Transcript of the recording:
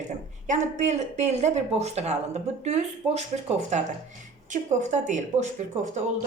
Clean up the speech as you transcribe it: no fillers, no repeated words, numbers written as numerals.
Yəni beldə bir boşluq alındı. Bu düz boş bir koftadır. Kip kofta deyil, boş bir kofta oldu.